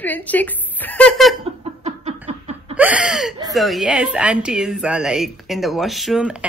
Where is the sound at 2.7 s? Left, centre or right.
Centre.